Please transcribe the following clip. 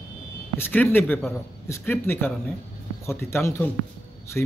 Script ni beparo, script ni karone khoti tangthung.